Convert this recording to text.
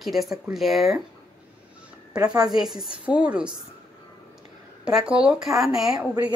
Aqui dessa colher, pra fazer esses furos, pra colocar, né, o brigadeiro.